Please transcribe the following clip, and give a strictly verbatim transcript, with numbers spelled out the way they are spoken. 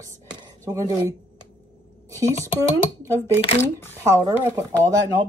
So we're gonna do a teaspoon of baking powder. I put all that in all.